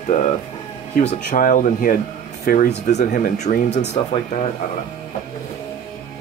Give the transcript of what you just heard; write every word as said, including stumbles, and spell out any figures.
Uh, he was a child and he had fairies visit him in dreams and stuff like that. I don't know.